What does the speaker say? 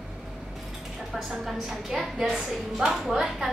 Kita pasangkan saja biar seimbang. Boleh.